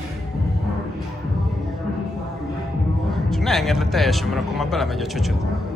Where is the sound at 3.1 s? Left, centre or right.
Centre.